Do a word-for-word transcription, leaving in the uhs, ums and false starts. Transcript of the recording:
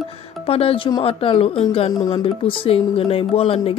pada Jumaat lalu enggan mengambil pusing mengenai bualan negatif.